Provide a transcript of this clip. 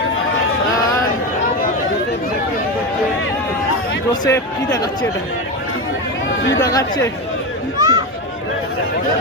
Joseph কি দেখাচ্ছে, এটা কি দেখাচ্ছে?